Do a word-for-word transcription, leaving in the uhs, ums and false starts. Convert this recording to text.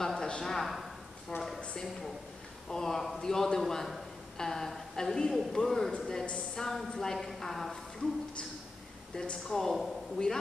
Atajá, for example, or the other one, uh, a little bird that sounds like a flute that's called.